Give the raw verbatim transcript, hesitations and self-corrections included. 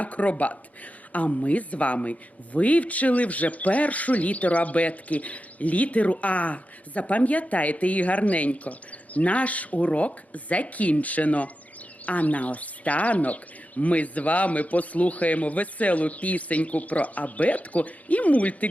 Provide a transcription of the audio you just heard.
Акробат. А ми з вами вивчили вже першу літеру абетки, літеру А. Запам'ятайте її гарненько. Наш урок закінчено. А наостанок ми з вами послухаємо веселу пісеньку про абетку і мультик.